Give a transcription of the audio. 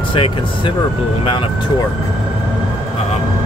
Say a considerable amount of torque.